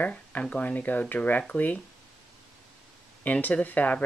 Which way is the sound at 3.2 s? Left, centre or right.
Left.